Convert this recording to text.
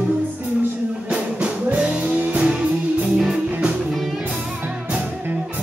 Station.